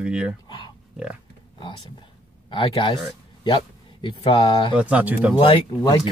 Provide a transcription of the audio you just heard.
The year. Wow. Yeah. Awesome. All right, guys. All right. Yep. If well, it's not two thumbs up. Like.